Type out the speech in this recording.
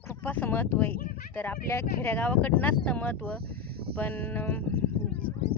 खूप असं महत्त्व आहे. तर आपल्या खेड्यागावाकडं नसतं महत्त्व, पण.